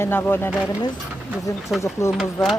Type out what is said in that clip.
Abonelerimiz bizim çocukluğumuzda.